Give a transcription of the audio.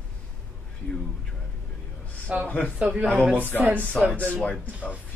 Few driving videos. So Oh, so you have a I've almost got sense of the sideswiped a